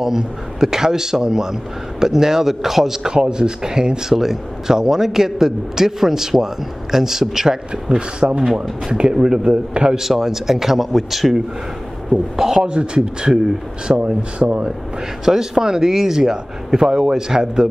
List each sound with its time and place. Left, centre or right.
0.0 s a man's voice: centre
3.1 s speech: right
4.2 s a man's voice: centre; by 9.4 s right
9.4 s a man's voice: right
9.9 s a man's voice: centre
12.4 s speech: centre
12.6 s speech: right
13.9 s speech: right
15.2 s speech: centre